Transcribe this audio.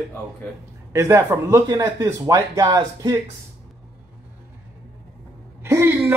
Okay. Is that from looking at this white guy's pics, he